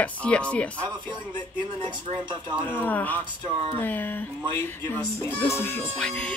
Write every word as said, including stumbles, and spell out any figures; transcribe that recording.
Yes, yes, yes. Um, I have a feeling that in the next Grand Theft Auto, Uh, Rockstar nah. might give us the ability This is the to